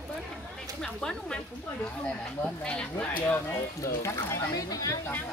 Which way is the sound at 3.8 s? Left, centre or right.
Left.